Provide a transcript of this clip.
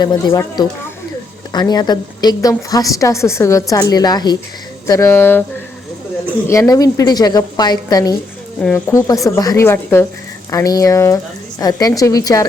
मध्ये वाटतो आणि आता एकदम फास्ट असं सगळं चाललेलं आहे. तर या नवीन पिढीच्या गप्पा ऐकताना खूप असं भारी वाटतं आणि त्यांचे विचार.